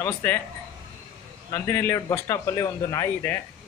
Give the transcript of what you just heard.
ನಮಸ್ತೆ, Nandini layout bus ಸ್ಟಾಪಲ್ಲಿ ಒಂದು ನಾಯಿ ಇದೆ.